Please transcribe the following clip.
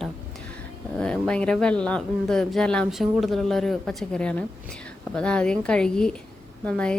കേട്ടോ. ഭയങ്കര വെള്ളം ജലാംശം കൂടുതലുള്ളൊരു പച്ചക്കറിയാണ്. അപ്പോൾ അതാദ്യം കഴുകി നന്നായി.